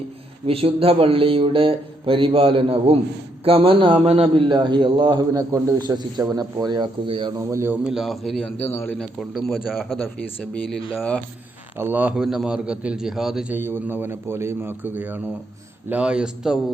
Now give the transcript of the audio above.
വിശുദ്ധ പള്ളിയുടെ പരിപാലനവും കമൻ ആമന ബില്ലാഹി, അള്ളാഹുവിനെ കൊണ്ട് വിശ്വസിച്ചവനെ പോലെയാക്കുകയാണോ? വൽ യൗമിൽ ആഖിരി, അന്ത്യനാളിനെ കൊണ്ടും വജാഹദ ഫീ സബീലില്ലാഹ്, അള്ളാഹുവിന്റെ മാർഗത്തിൽ ജിഹാദ് ചെയ്യുന്നവനെ പോലെയും ആക്കുകയാണോ? ലാ യസ്തവൂ.